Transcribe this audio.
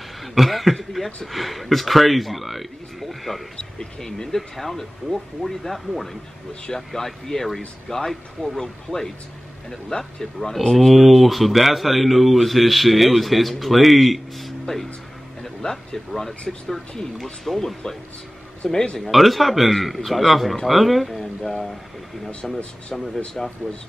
He walked to the excavator. It's crazy, like. These bolt cutters. It came into town at 4:40 that morning with Chef Guy Fieri's Guy Toro plates, and it left Tiburon at Oh, so that's how they knew it was his shit. It was his plates. And it left Tiburon at 6:13 with stolen plates. It's amazing. Oh, this happened in 2011? And you know, some of his stuff was